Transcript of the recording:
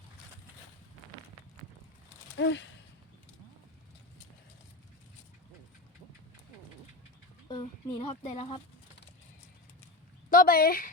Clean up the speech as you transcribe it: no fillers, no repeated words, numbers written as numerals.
เออ นี่นะครับ ได้แล้วครับ ต่อไป